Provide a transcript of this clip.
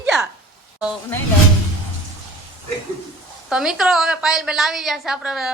જા. નહીં લઉં. તો મિત્રો, હવે પાયલ બેન આવી ગયા છે. આપણે હવે.